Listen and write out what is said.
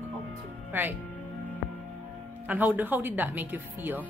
Up to. Right. And how did that make you feel?